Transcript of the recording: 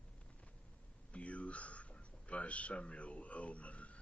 Youth by Samuel Ullman.